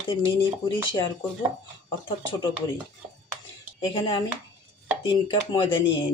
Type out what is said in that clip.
Mini Puri share করব, অর্থাৎ ছোট পুরি। এখানে আমি 3 কাপ ময়দা নিয়ে।